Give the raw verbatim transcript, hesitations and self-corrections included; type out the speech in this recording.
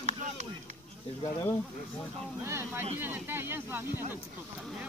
Ești gata, bă? Mai bine de te ies la mine decât.